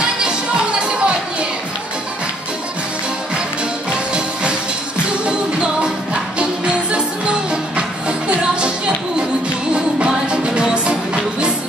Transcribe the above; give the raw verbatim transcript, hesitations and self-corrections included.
Останнє шоу на сьогодні. Сумно, так і не засну, краще буду думать про свою весну.